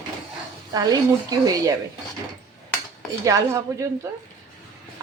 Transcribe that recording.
তাহলেই মুটকি হয়ে যাবে। এই জাল হওয়া পর্যন্ত।